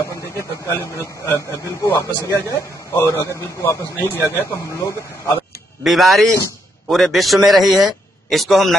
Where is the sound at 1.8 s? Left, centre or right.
Left.